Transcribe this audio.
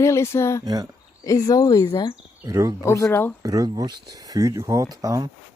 Is always, hè? Roodborst, Overal. Roodborst, vuurgoudhaan.